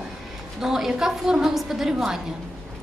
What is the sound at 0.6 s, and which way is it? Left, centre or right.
A woman's voice, centre.